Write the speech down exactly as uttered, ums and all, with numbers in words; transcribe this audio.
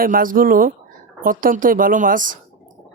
এই মাছগুলো অত্যন্তই ভালো মাছ।